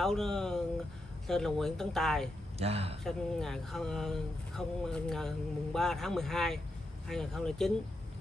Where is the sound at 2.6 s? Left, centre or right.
Right.